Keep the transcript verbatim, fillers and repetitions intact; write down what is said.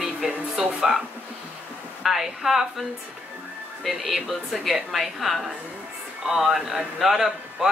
Leave-in so far. I haven't been able to get my hands on another